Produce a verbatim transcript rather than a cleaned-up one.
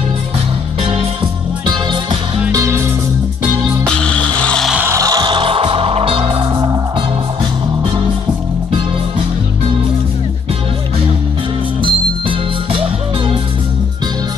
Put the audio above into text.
(no speech)